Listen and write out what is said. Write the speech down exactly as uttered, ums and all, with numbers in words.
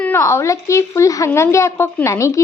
ಅವಲಕ್ಕಿ ಫುಲ್ ಹಂಗಂಗೆ ಹಾಕೋಕೆ ನನಗೆ.